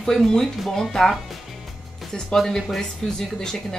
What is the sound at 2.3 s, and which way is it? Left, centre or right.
Speech, centre.